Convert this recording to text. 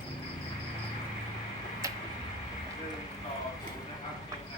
1-0นะครับ